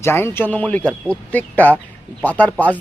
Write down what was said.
Giant চন্দ্রমল্লিকার প্রত্যেকটা পাতার পাশ।